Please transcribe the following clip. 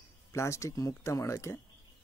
Plastic ಮುಕ್ತ ಮಾಡೋಕ್ಕೆ.